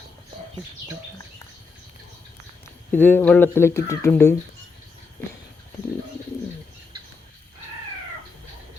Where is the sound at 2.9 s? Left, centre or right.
Centre.